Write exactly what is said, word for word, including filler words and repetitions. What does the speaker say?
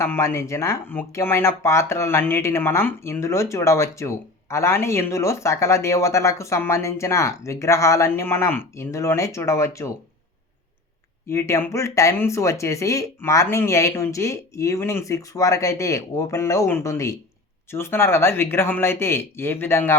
సంబంధించిన ముఖ్యమైన పాత్రలన్నిటిని మనం ఇందులో చూడవచ్చు. అలానే ఇందులో సకల దేవతలకు సంబంధించిన విగ్రహాలన్నీ మనం ఇందులోనే చూడవచ్చు. ఈ టెంపుల్ టైమింగ్స్ వచ్చేసి మార్నింగ్ ఎయిట్ నుంచి ఈవినింగ్ సిక్స్ వరకు అయితే ఓపెన్లో ఉంటుంది. చూస్తున్నారు కదా, విగ్రహంలో అయితే ఏ విధంగా.